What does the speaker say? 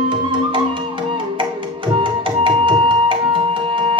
(no speech)